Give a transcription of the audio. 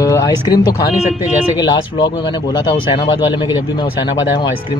Ice cream तो खा नहीं सकते, जैसे कि लास्ट व्लॉग में मैंने बोला था हुसैनाबाद वाले में कि जब भी मैं हुसैनाबाद आया हूँ आइसक्रीम।